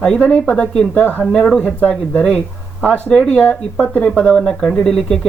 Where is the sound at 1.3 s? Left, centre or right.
Centre.